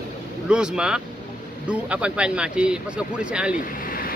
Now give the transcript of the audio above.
Logement, du accompagnement ci, parce que cours yi c'est en ligne.